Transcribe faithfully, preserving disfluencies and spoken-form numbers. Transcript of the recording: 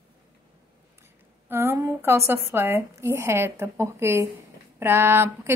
Amo calça flare e reta, porque, pra, porque